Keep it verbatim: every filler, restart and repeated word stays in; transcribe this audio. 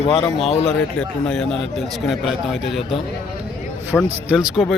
ఈ వారం ఆవుల రేట్లు ఎట్లున్నాయి అనేది తెలుసుకునే ప్రయత్నం అయితే చేద్దాం ఫ్రెండ్స్. తెలుసుకోబోయే.